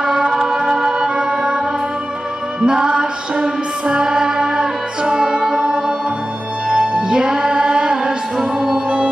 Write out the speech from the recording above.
Naszym sercom, Jezu.